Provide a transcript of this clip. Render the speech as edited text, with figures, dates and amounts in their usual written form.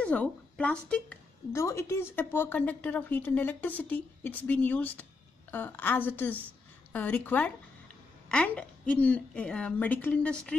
Is how plastic, though it is a poor conductor of heat and electricity, it's been used as it is required, and in medical industry.